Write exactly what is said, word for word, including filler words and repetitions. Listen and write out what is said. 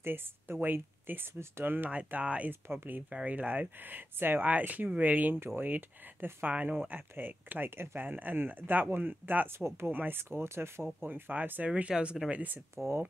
This, the way this was done like that is probably very low. So I actually really enjoyed the final epic like event, and that one, that's what brought my score to four point five. So originally I was gonna rate this at four.